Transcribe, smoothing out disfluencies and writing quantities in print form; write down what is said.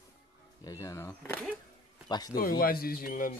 Viajando não. Parte do vídeo. O dirigindo lá no.